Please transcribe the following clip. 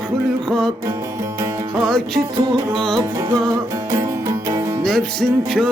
Mahlukat haki turapta, nefsin.